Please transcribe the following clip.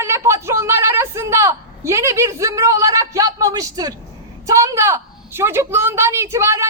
Patronlar arasında yeni bir zümre olarak yapmamıştır. Tam da çocukluğundan itibaren.